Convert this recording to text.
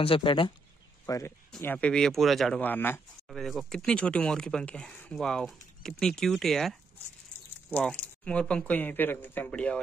कौन सा पेड़ है, पर यहाँ पे भी ये पूरा झाड़ू मारना है। यहाँ पे देखो कितनी छोटी मोर की पंख है, वाह कितनी क्यूट है यार, वाह। मोर पंख को यहीं पे रख देते हैं बढ़िया।